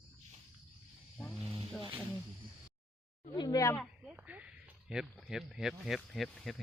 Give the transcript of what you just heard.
ตัวอันนี้ พี่แบม เฮ็ดเฮ็ดเฮ็ดเฮ็ดเฮ็ดเฮ็ด